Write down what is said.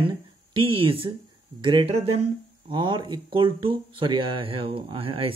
T is greater than or equal to, sorry, I